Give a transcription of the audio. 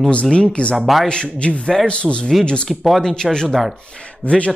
Nos links abaixo, diversos vídeos que podem te ajudar. Veja.